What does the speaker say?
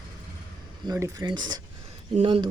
ನೋಡಿ ಫ್ರೆಂಡ್ಸ್, ಇನ್ನೊಂದು.